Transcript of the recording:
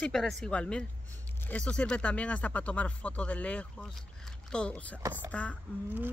Sí, pero es igual, miren. Esto sirve también hasta para tomar fotos de lejos. Todo, o sea, está muy